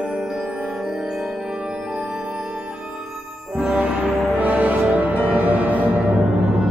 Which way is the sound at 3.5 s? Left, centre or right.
Right.